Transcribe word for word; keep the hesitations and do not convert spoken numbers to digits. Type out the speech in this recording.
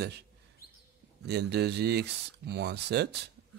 ديال deux x moins sept.